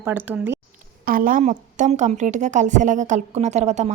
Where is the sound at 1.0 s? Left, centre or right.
Right.